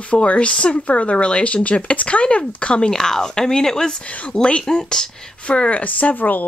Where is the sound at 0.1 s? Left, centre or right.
Left.